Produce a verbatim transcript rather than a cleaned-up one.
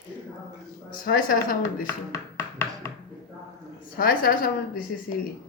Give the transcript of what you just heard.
ছয় চা চামচ দিছি, ছয় চা চামচ দিছি চিনি।